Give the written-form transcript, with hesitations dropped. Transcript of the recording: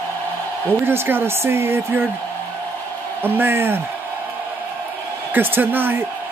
Well, we just gotta see if you're a man. Because tonight,